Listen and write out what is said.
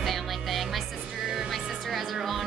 Family thing. My sister has her own.